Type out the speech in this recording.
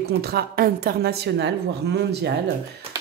Contrats internationaux, voire mondial.